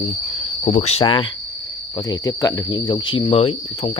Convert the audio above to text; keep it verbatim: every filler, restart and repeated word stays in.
Khu vực xa có thể tiếp cận được những giống chim mới, phong cách.